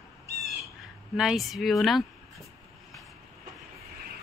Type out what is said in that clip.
Nice view ना।